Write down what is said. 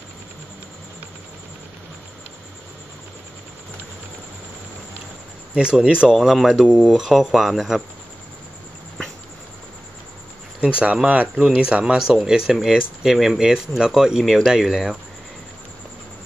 ในส่วนที่ 2 เรามาดูข้อความนะครับ ซึ่งสามารถรุ่นนี้สามารถส่ง SMS MMS แล้วก็อีเมลได้อยู่แล้ว